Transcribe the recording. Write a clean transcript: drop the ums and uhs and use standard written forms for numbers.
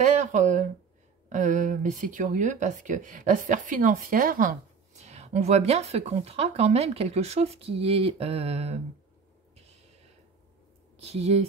Mais c'est curieux parce que la sphère financière, on voit bien ce contrat quand même, quelque chose qui est